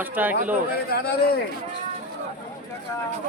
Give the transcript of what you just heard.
10 টাকা কিলো।